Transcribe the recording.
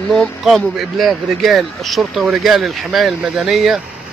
النوم قاموا بإبلاغ رجال الشرطة ورجال الحماية المدنية.